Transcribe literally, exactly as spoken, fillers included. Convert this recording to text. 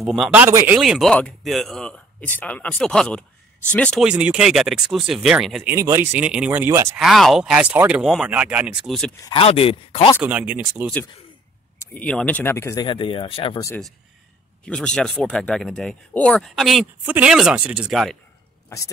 Mountain. By the way, Alien Bug, the uh, it's, I'm, I'm still puzzled. Smyths Toys in the U K got that exclusive variant. Has anybody seen it anywhere in the U S? How has Target or Walmart not gotten exclusive? How did Costco not get an exclusive? You know, I mentioned that because they had the uh, Shadow versus Heroes versus. Shadows four pack back in the day. Or, I mean, flipping Amazon should have just got it. I still